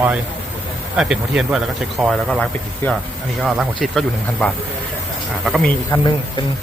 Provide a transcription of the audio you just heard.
ย เปลี่ยนหัวเทียนด้วยแล้วก็เช็คคอยล์แล้วก็ล้างปีกผีเสื้อ อันนี้ก็ล้างหัวฉีดก็อยู่ 1,000 บาท แล้วก็มีอีกคันนึงเป็น